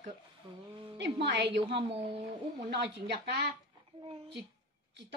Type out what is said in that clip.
Tej hmo es yus ho mus ub mus no tsis nco qab, tsis tau.